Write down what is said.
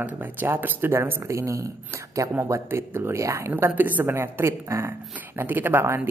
Baca, terus itu dalamnya seperti ini. Oke, aku mau buat tweet dulu ya. Ini bukan tweet sebenarnya, treat. Nah, nanti kita bakalan.